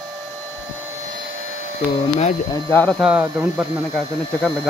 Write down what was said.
तो मैं जा रहा था ग्राउंड पर, मैंने कहा चलें चक्कर लगा।